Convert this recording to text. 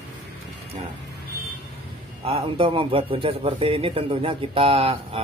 Nah, untuk membuat bonsai seperti ini tentunya kita